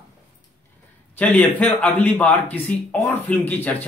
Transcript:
चलिए फिर अगली बार किसी और फिल्म की चर्चा।